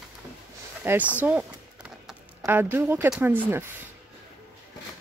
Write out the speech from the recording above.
Elles sont à 2,99 €.